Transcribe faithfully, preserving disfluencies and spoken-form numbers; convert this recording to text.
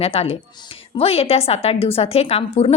आले व येत्या सात आठ दिवसात हे काम पूर्ण.